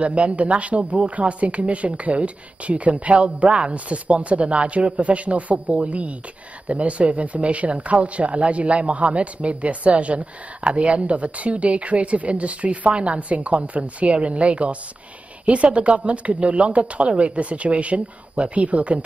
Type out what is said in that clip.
Amend the National Broadcasting Commission Code to compel brands to sponsor the Nigeria Professional Football League. The Minister of Information and Culture, Alhaji Lai Mohammed, made the assertion at the end of a two-day creative industry financing conference here in Lagos. He said the government could no longer tolerate the situation where people can